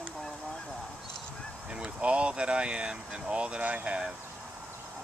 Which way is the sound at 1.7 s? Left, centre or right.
Centre.